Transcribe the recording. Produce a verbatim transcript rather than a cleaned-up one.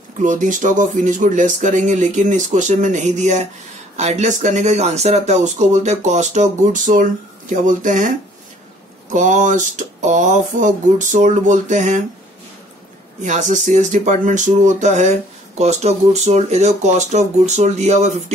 Clothing stock और finish good less करेंगे, लेकिन इस क्वेश्चन में नहीं दिया है। एडलेस करने का एक आंसर आता है, उसको बोलते हैं cost of good sold. क्या बोलते हैं? Cost of good sold बोलते हैं। यहां से सेल्स डिपार्टमेंट शुरू होता है। Cost of good sold, ये देखो cost of good sold दिया हुआ फिफ्टी।